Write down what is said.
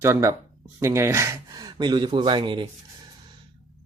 จนแบบยังไง ไม่รู้จะพูดว่ายังไงดี